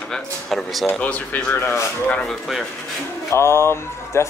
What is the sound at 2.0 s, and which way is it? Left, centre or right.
Speech, centre.